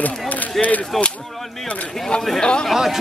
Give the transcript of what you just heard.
Okay, just don't throw it on me. I'm gonna hit you over the head.